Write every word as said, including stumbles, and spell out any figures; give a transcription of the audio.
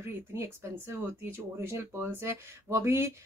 इतनी एक्सपेंसिव होती है, जो ओरिजिनल पर्ल्स है वो अभी।